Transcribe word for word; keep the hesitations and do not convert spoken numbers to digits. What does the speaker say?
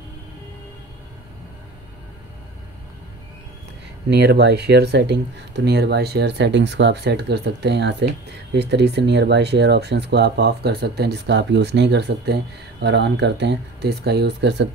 Near by share setting, तो near by share settings को आप सेट कर सकते हैं यहाँ से। इस तरीके से near by share options को आप ऑफ कर सकते हैं जिसका आप यूज़ नहीं कर सकते हैं, और ऑन करते हैं तो इसका यूज़ कर सकते हैं।